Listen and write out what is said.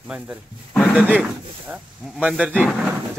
Mahendra. Mahendra ji, Mahendra ji.